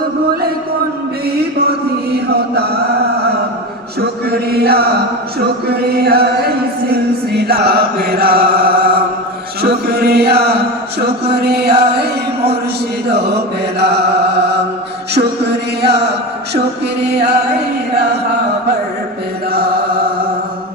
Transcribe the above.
ভুলে কোন বিপথি হতাম। শুকরিয়া শুকরিয়া এই সিলসিলা পেলাম, শুকরিয়া শুকরিয়া এই মুর্শিদ পেলাম, শুকরিয়া শুকরিয়া এই রাহবার পেলাম।